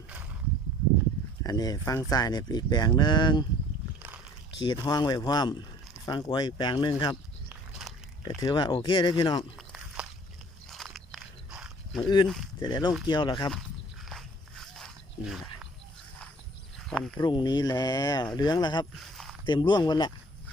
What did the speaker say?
อันนี้ฝั่งซ้ายเนี่ยอีกแปลงหนึ่ง ขีดห้องไว้พร้อม ฝั่งขวาอีกแปลงหนึ่งครับ ก็ถือว่าโอเคได้พี่น้อง มื้ออื่นจะได้ลงเกี่ยวแล้วครับ นี่แหละ วันพรุ่งนี้แล้วเหลืองแล้วครับ เต็มร่วงหมดละ